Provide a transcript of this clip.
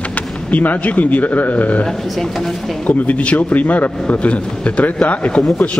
I magi quindi rappresentano il tempo. Come vi dicevo prima, rappresentano le tre età e comunque.